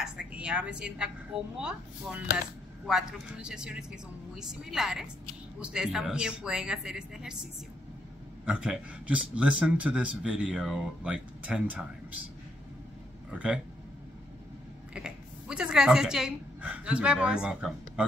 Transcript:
Hasta que ya me sienta cómoda con las cuatro pronunciaciones que son muy similares. Ustedes también pueden hacer este ejercicio. Okay, just listen to this video like 10 times. Okay? Okay. Muchas gracias, James. Nos vemos. You're very welcome.